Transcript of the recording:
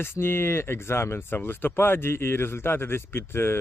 Екзамен в листопаді і результати десь під.